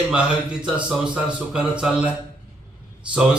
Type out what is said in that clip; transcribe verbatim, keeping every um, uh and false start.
महायुतीचा संसार सुखानं चाललाय. संसार.